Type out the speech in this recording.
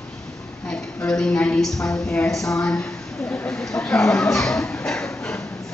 Like early 90s Twila Paris on. And